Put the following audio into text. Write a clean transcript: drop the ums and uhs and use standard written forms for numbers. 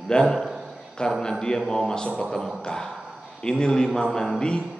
Dan karena dia mau masuk kota Mekah. Ini 5 mandi.